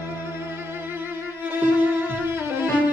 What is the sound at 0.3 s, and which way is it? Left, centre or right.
Music, right.